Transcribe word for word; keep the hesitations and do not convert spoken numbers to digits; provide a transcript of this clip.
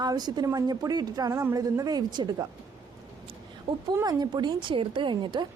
ആവശ്യത്തിന് മഞ്ഞൾപ്പൊടി ഇട്ടിട്ടാണ് നമ്മളിതൊന്ന് വേവിച്ചെടുക്കുക. ഉപ്പും മഞ്ഞൾപ്പൊടിയും ചേർത്ത് കഴിഞ്ഞിട്ട്.